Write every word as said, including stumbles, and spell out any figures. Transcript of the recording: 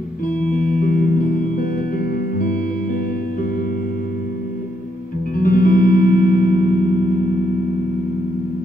(no speech)